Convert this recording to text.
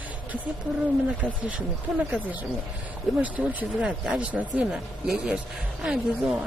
Και δεν μπορούμε να καθίσουμε. Πού να καθίσουμε; Είμαστε όλοι ζευγάρια, άλλοι στην Αθήνα, γιαγιές, άλλοι εδώ.